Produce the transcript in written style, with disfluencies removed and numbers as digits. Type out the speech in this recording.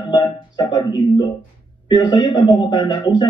Man sa paghinlo. Pero sa iyo ang pangutana, unsa